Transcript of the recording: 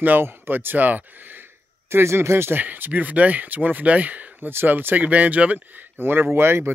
Snow, but today's Independence Day. It's a beautiful day. It's a wonderful day. Let's take advantage of it in whatever way. But